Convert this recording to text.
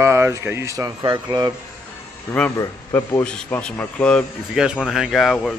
Garage, Gallista Car Club. Remember, Pep Boys is sponsoring my club. If you guys want to hang out,